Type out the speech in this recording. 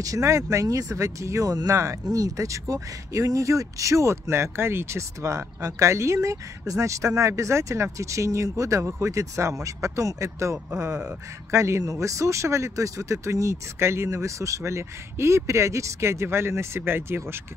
Начинает нанизывать ее на ниточку, и у нее четное количество калины, значит, она обязательно в течение года выходит замуж. Потом эту калину высушивали, то есть вот эту нить с калины высушивали и периодически одевали на себя девушки.